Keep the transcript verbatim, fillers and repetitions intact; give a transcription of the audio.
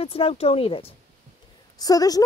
Spits it out, don't eat it. So there's no